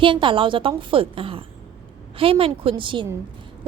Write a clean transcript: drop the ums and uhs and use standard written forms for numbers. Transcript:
พียงแต่เราจะต้องฝึกอะค่ะ ให้มันคุ้นชิน